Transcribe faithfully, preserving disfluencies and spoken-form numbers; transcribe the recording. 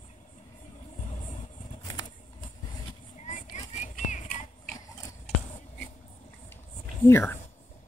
Here.